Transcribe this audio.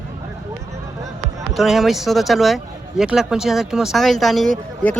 मित्रांनो, ह्या म्हशी सौदा चालू आहे. 1,25,000 किंमत सांगायला आणि एक.